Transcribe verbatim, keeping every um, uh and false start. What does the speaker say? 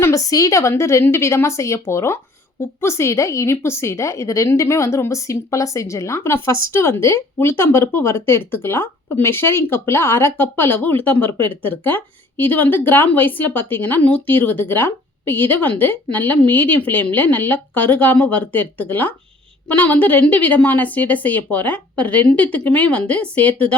நம்ம சீடை வந்து ரெண்டு விதமாக செய்ய போகிறோம். உப்பு சீடை, இனிப்பு சீடை. இது ரெண்டுமே வந்து ரொம்ப சிம்பிளாக செஞ்சிடலாம். இப்போ நான் ஃபஸ்ட்டு வந்து உளுத்தம்பருப்பு வறுத்து எடுத்துக்கலாம். இப்போ மெஷரிங் கப்பில் அரை கப் அளவு உளுத்தம்பருப்பு எடுத்திருக்கேன். இது வந்து கிராம் வைஸில் பார்த்தீங்கன்னா நூற்றி இருபது கிராம். இப்போ இதை வந்து நல்லா மீடியம் ஃப்ளேமில் நல்லா கருகாமல் வறுத்து எடுத்துக்கலாம். இப்போ நான் வந்து ரெண்டு விதமான சீடை செய்ய போகிறேன். இப்போ ரெண்டுத்துக்குமே வந்து சேர்த்து தான்.